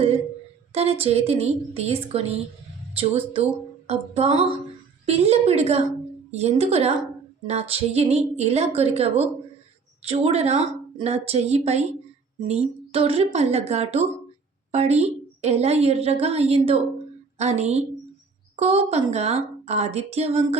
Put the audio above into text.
తన చేతిని తీసుకొని చూస్తూ, అబ్బా పిల్ల పిడుగా, ఎందుకురా నా చెయ్యిని ఇలా కొరికావు? చూడరా నా చెయ్యిపై నీ తొర్రి పళ్ళ ఘాటు పడి ఎలా ఎర్రగా అయ్యిందో అని కోపంగా ఆదిత్య వంక.